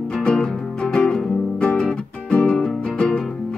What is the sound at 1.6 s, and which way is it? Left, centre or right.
Music, left.